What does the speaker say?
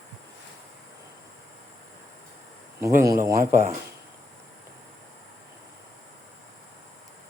Nung hing long hai pa.